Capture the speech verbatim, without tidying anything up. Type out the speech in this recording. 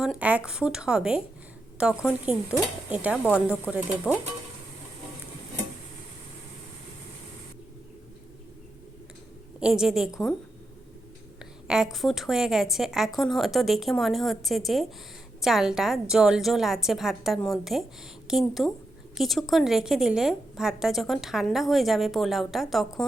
এক ফুট হবে তখন কিন্তু এটা বন্ধ করে দেব। এই যে দেখুন এক ফুট হয়ে গেছে। এখন হয়তো দেখে মনে হচ্ছে যে চালটা জল জল আছে ভাতটার মধ্যে, কিন্তু কিছুক্ষণ রেখে দিলে ভাতটা যখন ঠান্ডা হয়ে যাবে পোলাওটা, তখন।